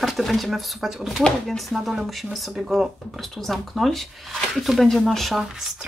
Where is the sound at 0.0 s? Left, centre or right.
Centre.